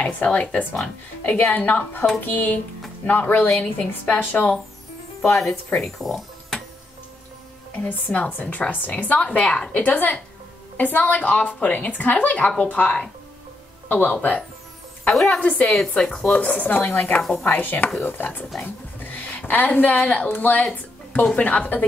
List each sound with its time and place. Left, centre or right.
0.0 s a woman's voice: left
5.8 s speech: centre
7.7 s a woman's voice: left
15.8 s a woman's voice: centre; by 21.8 s left